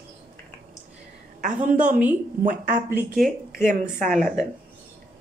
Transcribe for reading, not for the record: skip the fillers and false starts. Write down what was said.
Avan m dòmi, mwen aplike krèm sa ladan.